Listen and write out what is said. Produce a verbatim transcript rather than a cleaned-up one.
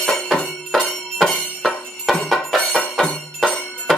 (no speech)